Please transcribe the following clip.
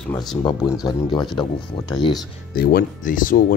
MaZimbabweans vanenge vachida kuvhota, yes, they so.